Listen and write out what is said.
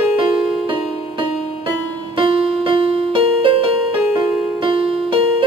(no speech)